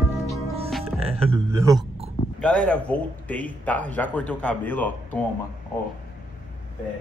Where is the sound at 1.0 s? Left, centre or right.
Centre.